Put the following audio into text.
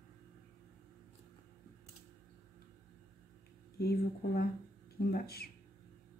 E vou colar aqui embaixo.